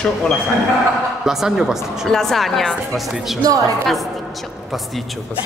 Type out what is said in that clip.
O lasagna? Lasagna o pasticcio? Lasagna. Pasticcio. No, pasticcio. Pasticcio, pasticcio.